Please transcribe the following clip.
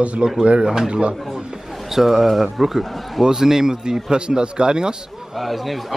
The local area, alhamdulillah. So, Ruku, what was the name of the person that's guiding us? His name is